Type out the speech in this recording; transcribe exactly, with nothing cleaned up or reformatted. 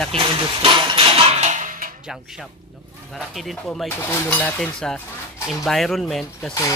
Malaking industriya po ang junk shop, no? Malaki din po maitutulong natin sa environment kasi.